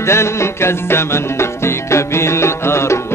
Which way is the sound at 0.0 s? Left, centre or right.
Left.